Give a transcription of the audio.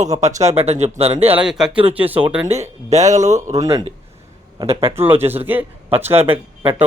ఒక పచ్చకాయ పెట్ట అని చెప్తున్నారండి. అలాగే కక్కిరి వచ్చేసి ఒకటండి, డేగలు రెండండి. అంటే పెట్టల్లో వచ్చేసరికి పచ్చకాయ పెట్ట.